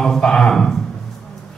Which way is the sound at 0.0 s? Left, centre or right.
Centre.